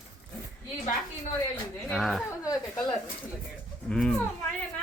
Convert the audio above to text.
ઈ બાકી નો રહેલું છે. હા. એને કલર નથી લગાડ્યો. માયા.